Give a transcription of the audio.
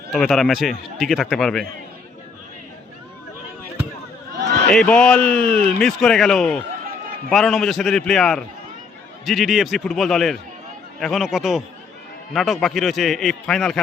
তবে তারা ম্যাচে টিকে থাকতে পারবে। এই বল মিস করে গেল 12 নম্বর জার্সিদের player GDDFC football দলের। এখনও কত নাটক বাকি রয়েছে এই ফাইনাল খেলা।